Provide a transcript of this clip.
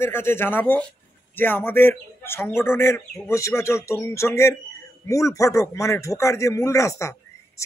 কাছে জানাবো যে আমাদের সংগঠনের পূর্ব শিবাচল তরুণ সংঘের মূল ফটক, মানে ঢোকার যে মূল রাস্তা,